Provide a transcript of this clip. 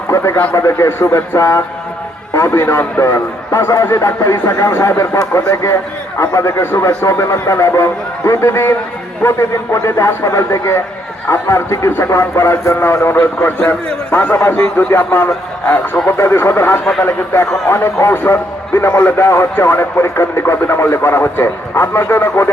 পক্ষ থেকে আপনাদেরকে শুভেচ্ছা অভিনন্দন। পাশাপাশি ডাক্তার ইসা খান সাহেবের পক্ষ থেকে আপনাদেরকে শুভেচ্ছা অভিনন্দন এবং প্রতিদিন প্রতিদিন প্রতিটি হাসপাতাল থেকে আপনার চিকিৎসা গ্রহণ করার জন্য অনুরোধ করছেন। পাশাপাশি যদি আপনার সদর হাসপাতালে কিন্তু এখন অনেক ঔষধ বিনামূল্যে দেওয়া হচ্ছে, অনেক পরীক্ষা নিরীক্ষা বিনামূল্যে করা হচ্ছে আপনার জন্য।